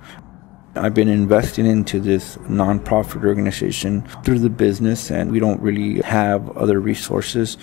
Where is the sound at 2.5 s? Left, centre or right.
Centre.